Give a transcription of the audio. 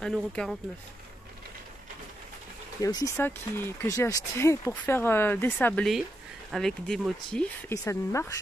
1,49 €. Il y a aussi ça que j'ai acheté pour faire des sablés avec des motifs et ça ne marche.